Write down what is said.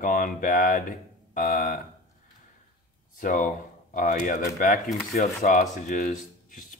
Gone bad. Yeah, they're vacuum sealed sausages, just